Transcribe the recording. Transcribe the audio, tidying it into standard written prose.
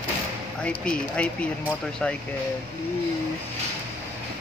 IP, IP and motorcycle, please.